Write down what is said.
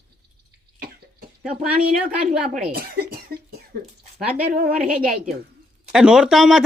તો પાણી ન કાઢવું આપણે, ભાદરવો વરહે જાય તો. એ નોરતામાં.